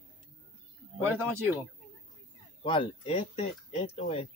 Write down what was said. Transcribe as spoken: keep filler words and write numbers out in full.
¿Cuál está más chivo? ¿Cuál? ¿Este, este o este?